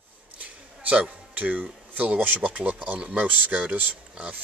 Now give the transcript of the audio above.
So, to fill the washer bottle up on most Skodas, I've